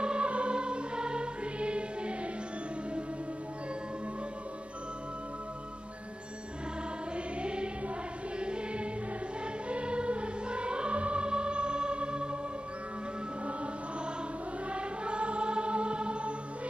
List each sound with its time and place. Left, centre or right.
0.0 s music: right
7.4 s music: right
14.7 s music: right